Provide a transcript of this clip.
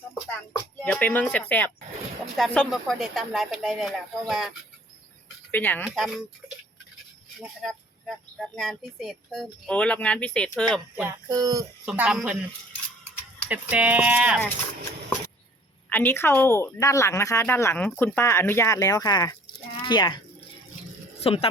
ส้มตำ เดี๋ยวไปเมืองแซ่บ ส้มตำนี่บ่ค่อยได้ตำหลายปานใดเลยล่ะเพราะว่า ๆเป็นหยัง ตำรับงานพิเศษเพิ่มอีก โอ้รับงานพิเศษเพิ่ม จ้ะคือ ส้มตำเพิ่นแซ่บๆอันนี้เข้าด้านหลังนะคะ ด้านหลังคุณป้าอนุญาตแล้วค่ะ จ้า เพียส้มตำ